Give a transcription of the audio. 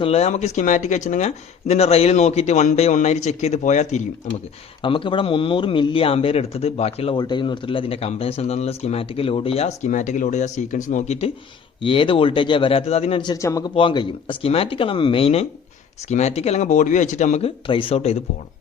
എന്നുള്ളത് നമുക്ക് സ്കീമാറ്റിക് വെച്ചിട്ടുണ്ടെങ്കിൽ ഇതിന്റെ റെയിൽ നോക്കിയിട്ട് one by one ആയിട്ട് ചെക്ക് ചെയ്ത് പോയാൽ തിരിയും. നമുക്കിവിടെ 300 മില്ലി ആമ്പയർ എടുത്തത്, ബാക്കിയുള്ള വോൾട്ടേജ് ഒന്നും എടുത്തിട്ടില്ല. അതിന്റെ കമ്പനൻസ് എന്താണെന്നുള്ള സ്കീമാറ്റിക് ലോഡ് ചെയ്യുക, സ്കീമാറ്റിക് ലോഡ് ചെയ്യുക, സീക്വൻസ് നോക്കിയിട്ട് ഏത് വോൾട്ടേജാണ് വരാത്തത് അതിനനുസരിച്ച് നമുക്ക് പോകാൻ കഴിയും. സ്കീമാറ്റിക്കാണ് മെയിൻ. സ്കീമാറ്റിക് അല്ലെങ്കിൽ ബോർഡ് വ്യൂ വെച്ചിട്ട് നമുക്ക് ട്രേസ് ഔട്ട് ചെയ്ത് പോകണം.